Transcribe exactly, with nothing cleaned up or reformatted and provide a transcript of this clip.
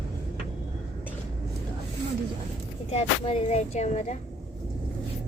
इथे आतमध्ये जायचे आम्हाला.